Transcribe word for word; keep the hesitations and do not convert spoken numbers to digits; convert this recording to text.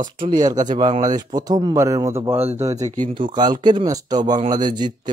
অস্ট্রেলিয়ার কাছে বাংলাদেশ প্রথমবারের মতো পরাজিত হয়েছে, কিন্তু কালকের ম্যাচটাও বাংলাদেশ জিততে।